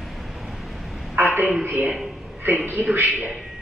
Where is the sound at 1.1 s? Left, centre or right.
Right.